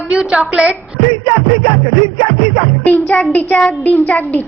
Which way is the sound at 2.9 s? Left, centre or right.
Left.